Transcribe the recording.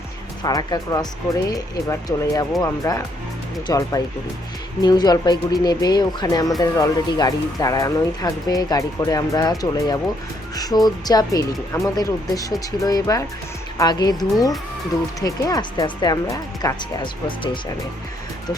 Farakka cross করে এবার চলে যাব আমরা জলপাইগুড়ি। নিউ জলপাইগুড়ি নেবে, ওখানে আমাদের অলরেডি গাড়ি দাঁড়ানোই থাকবে, গাড়ি করে আমরা চলে যাব সোজা পেলিং। আমাদের উদ্দেশ্য ছিল এবার আগে দূর দূর থেকে আস্তে আস্তে আমরা কাছে আসবো স্টেশনে। তো।